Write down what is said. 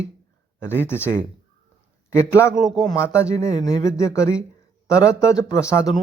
રીત છે. કેટલાક લોકો માતાજીને નૈવેદ્ય કરી તરત જ પ્રસાદનું.